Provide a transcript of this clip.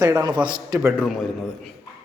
സൈഡാണ് first bedroom വരുന്നത്.